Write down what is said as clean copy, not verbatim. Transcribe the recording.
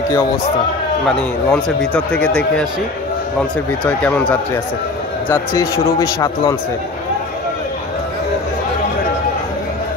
কি অবস্থা, মানে লঞ্চের ভিতর থেকে দেখে আসি লঞ্চের ভিতরে কেমন যাত্রী আছে। যাচ্ছি সুরভি 7 লঞ্চে।